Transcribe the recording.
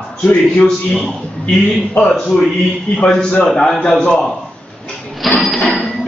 除以 Q 是1，1，2除以1，1分之2，答案叫做。